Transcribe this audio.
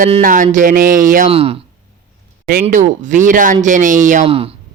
ప్రసన్నాంజనేయం. 2 Veeranjaneyam.